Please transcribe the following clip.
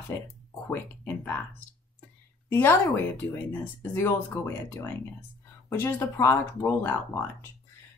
Quick and fast. The other way of doing this is the old school way of doing this, which is the product rollout launch.